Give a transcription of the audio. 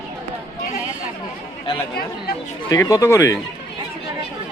Ticket কত করে?